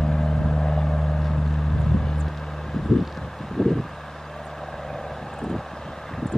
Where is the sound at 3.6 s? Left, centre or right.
Centre.